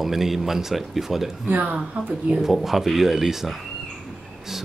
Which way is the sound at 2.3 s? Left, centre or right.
Centre.